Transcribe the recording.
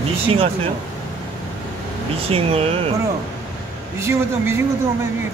미싱 하세요? 미싱을. 그럼 미싱 같은 거.